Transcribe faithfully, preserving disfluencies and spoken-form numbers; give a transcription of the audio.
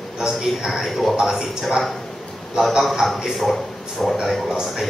เราสกรีนหาไอ้ตัวปรสิตใช่ปะ เราต้องทำไอ้ float float อะไรของเราสัก